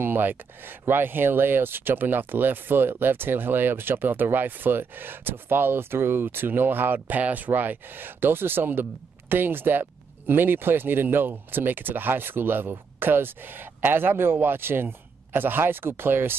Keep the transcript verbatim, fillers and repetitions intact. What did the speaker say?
Like right hand layups, jumping off the left foot, left hand layups, jumping off the right foot, to follow through, to knowing how to pass right. Those are some of the things that many players need to know to make it to the high school level. 'Cause as I remember watching, as a high school player,